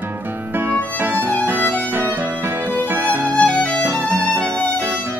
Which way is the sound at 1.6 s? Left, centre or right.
Left.